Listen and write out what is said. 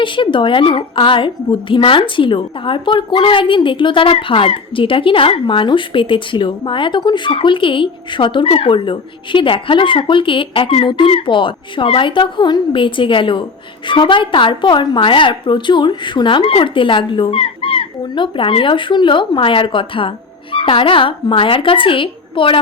সে দয়ালু আর বুদ্ধিমান ছিল। তারপর কোনো একদিন দেখলো তারা ফাঁদ, যেটা কিনা মানুষ পেতেছিল। মায়া তখন সকলকেই সতর্ক করলো। সে দেখালো সকলকে এক নতুন পথ। সবাই তখন বেঁচে গেল। সবাই তারপর মায়ার প্রচুর সুনাম করতে লাগলো। অন্য প্রাণীরাও শুনলো মায়ার কথা। তারা মায়ার কাছে।